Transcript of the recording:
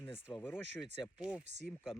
Вирощується по всім канонам.